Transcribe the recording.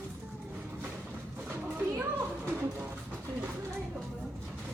귀여워.